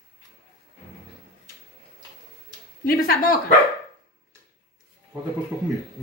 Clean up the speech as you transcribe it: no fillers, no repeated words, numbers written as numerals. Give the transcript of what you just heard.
Limpa essa boca. Só depois que eu comer.